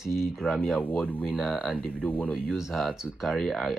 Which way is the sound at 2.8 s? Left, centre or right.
Centre.